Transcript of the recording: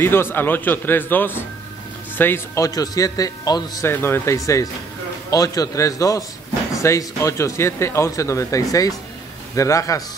Pedidos al 832-687-1196. 832-687-1196. De rajas.